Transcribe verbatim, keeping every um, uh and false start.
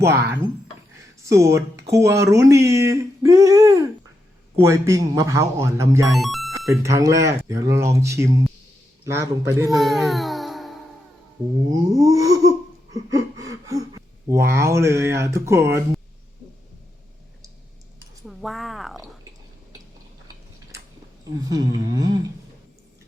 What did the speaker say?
หวาน สูตรครัวรุณีนี่ กล้วยปิ้งมะพร้าวอ่อนลำไย เป็นครั้งแรก เดี๋ยวเราลองชิม ราดลงไปได้เลย โอ้ ว้าวเลยอ่ะทุกคน Wow. อื้อหือ